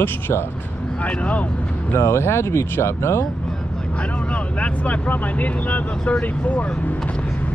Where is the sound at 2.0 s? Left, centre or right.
Left.